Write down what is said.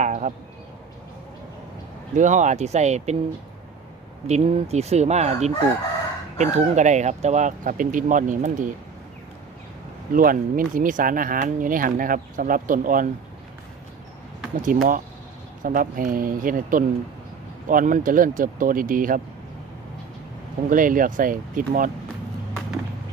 ครับ หรือเราอาจสิใส่เป็น ดินที่ซื้อมาดินปลูกเป็นถุงก็ได้ครับ แต่ว่าถ้าเป็น peat moss นี่มันสิ ล้วนมันสิมีสารอาหารอยู่ในหันนะครับสำหรับต้นอ่อน มันสิเหมาะ สำหรับให้เฮ็ดให้ต้น อ่อนมันเจริญเติบโตดีๆครับ ผมก็เลยเลือกใส่ peat moss